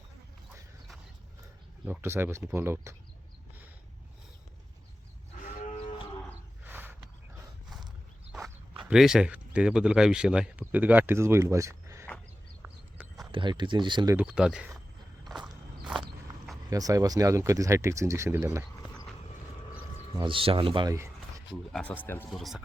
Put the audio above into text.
Doctor साहेबांनी phone लावतो. Fresh आहे, त्याच्याबद्दल काही विषय नाही, फक्त ते गाठीचंच बैल पाहिजे. ते हायटेकचं इंजेक्शन लय दुखतं आधी. या साहेबांनी अजून कधीच हायटेकचं इंजेक्शन दिलेलं नाही. माझं शहाण बाळ आहे. असं असते आमचं दररोज सकाळी.